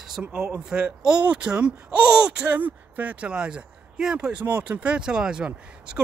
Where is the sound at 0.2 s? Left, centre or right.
Centre.